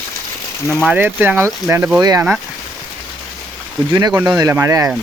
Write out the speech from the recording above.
ഇന്ന് മഴയത്ത് ഞങ്ങൾ വേണ്ട പോവുകയാണ്. കുഞ്ചുവിനെ കൊണ്ടുവന്നില്ല, മഴയായതുകൊണ്ട്.